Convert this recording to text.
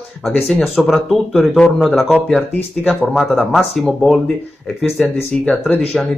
Ma che segna soprattutto il ritorno della coppia artistica formata da Massimo Boldi e Christian De Sica 13 anni.